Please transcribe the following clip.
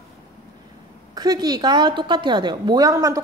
크기가 똑같아야 돼요. 모양만.